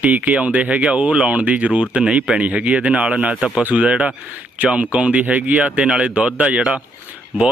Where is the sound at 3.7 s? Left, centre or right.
Right.